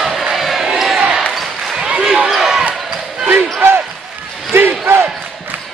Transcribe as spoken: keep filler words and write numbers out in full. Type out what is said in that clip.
Defense! Defense!